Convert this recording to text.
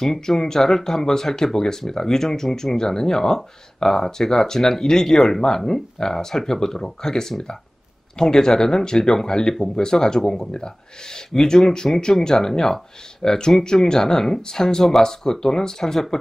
중증자를 또 한번 살펴보겠습니다. 위중 중증자는요, 제가 지난 1개월만 살펴보도록 하겠습니다. 통계 자료는 질병관리본부에서 가지고 온 겁니다. 위중 중증자는요, 중증자는 산소 마스크 또는 산소요법.